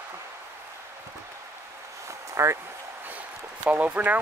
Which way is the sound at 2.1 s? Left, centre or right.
Right.